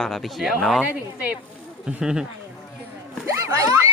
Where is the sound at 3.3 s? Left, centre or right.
Right.